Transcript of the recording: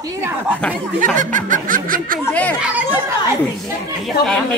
Mentira, mentira. Es que entendés. Ella está dando.